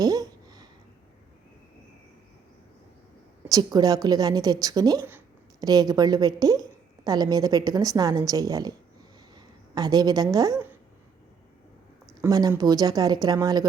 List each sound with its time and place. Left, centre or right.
0.0 s a sound: centre
3.5 s a woman's voice: centre
12.2 s speech: centre